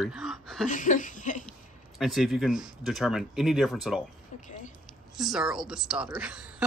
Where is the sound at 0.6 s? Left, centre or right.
Left.